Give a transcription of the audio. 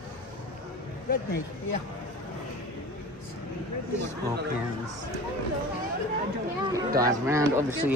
Redney, yeah. Scorpions. Dive around, obviously.